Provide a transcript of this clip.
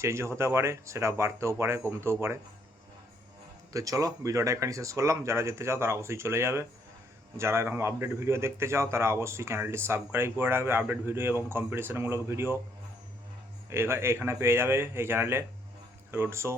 চেঞ্জও হতে পারে, সেটা বাড়তেও পারে, কমতেও পারে। তো চলো, ভিডিওটা এখানেই শেষ করলাম। যারা যেতে চাও তারা অবশ্যই চলে যাবে। যারা এরকম আপডেট ভিডিও দেখতে চাও তারা অবশ্যই চ্যানেলটি সাবস্ক্রাইব করে রাখবে। আপডেট ভিডিও এবং কম্পিটিশনমূলক ভিডিও এখানে পেয়ে যাবে এই চ্যানেলে, রোড শো।